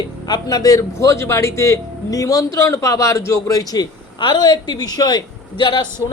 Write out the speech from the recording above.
আপনাদের ভোজ বাড়িতে নিমন্ত্রণ পাবার যোগ রয়েছে। আরও একটি বিষয়, যারা সোনা